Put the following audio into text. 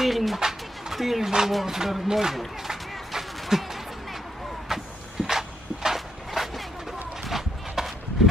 Tering zo worden voordat het mooi wordt.